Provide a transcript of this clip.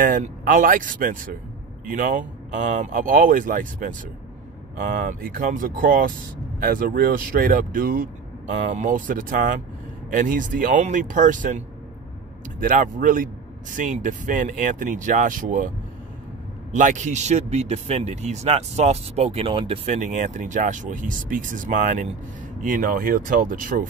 And I like Spencer, you know. I've always liked Spencer. He comes across as a real straight up dude most of the time. And he's the only person that I've really seen defend Anthony Joshua like he should be defended. He's not soft-spoken on defending Anthony Joshua. He speaks his mind and, you know, he'll tell the truth.